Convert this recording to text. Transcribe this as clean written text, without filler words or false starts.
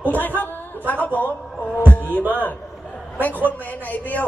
ผู้ชายครับ ผู้ชายครับผม ดีมาก แม่งคนแม่ไหนเบี้ยว